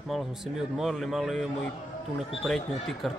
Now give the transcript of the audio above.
Malo smo se mi odmorili, malo imamo i tu neku pretnju od tih kartona.